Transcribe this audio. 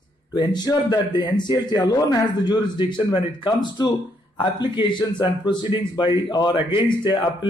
To ensure that the NCLT alone has the jurisdiction when it comes to applications and proceedings by or against a